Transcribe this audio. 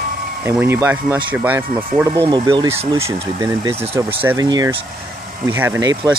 And when you buy from us, you're buying from Affordable Mobility Solutions. We've been in business over 7 years. We have an A-plus